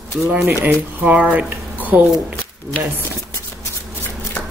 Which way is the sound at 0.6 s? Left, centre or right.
Centre.